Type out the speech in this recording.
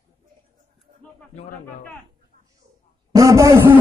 Nyong orang enggak. Bapak.